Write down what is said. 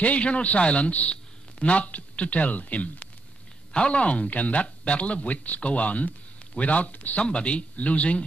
Occasional silence, not to tell him. How long can that battle of wits go on without somebody losing